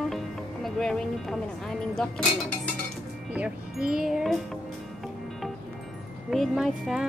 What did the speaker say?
Magre-renew po kami ng aming documents. We are here with my family.